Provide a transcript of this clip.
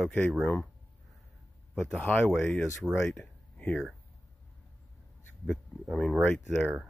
Okay room, but the highway is right here. But, I mean, right there.